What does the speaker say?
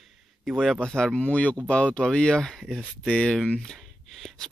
Y voy a pasar muy ocupado todavía.